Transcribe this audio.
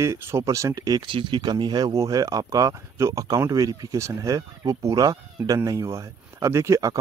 100% एक चीज़ की कमी है, वो है आपका जो अकाउंट वेरिफिकेशन है वो पूरा डन नहीं हुआ है। अब देखिए,